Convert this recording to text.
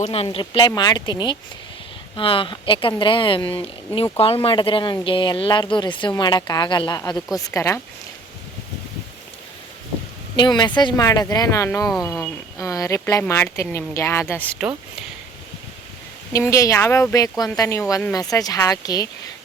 ನಾನು ರಿಪ್ಲೈ ಮಾಡ್ತೀನಿ. ಯಾಕಂದರೆ ನೀವು ಕಾಲ್ ಮಾಡಿದ್ರೆ ನನಗೆ ಎಲ್ಲರದು ರಿಸೀವ್ ಮಾಡೋಕ್ಕಾಗಲ್ಲ. ಅದಕ್ಕೋಸ್ಕರ ನೀವು ಮೆಸೇಜ್ ಮಾಡಿದ್ರೆ ನಾನು ರಿಪ್ಲೈ ಮಾಡ್ತೀನಿ ನಿಮಗೆ ಆದಷ್ಟು. ನಿಮಗೆ ಯಾವ್ಯಾವ ಬೇಕು ಅಂತ ನೀವು ಒಂದು ಮೆಸೇಜ್ ಹಾಕಿ.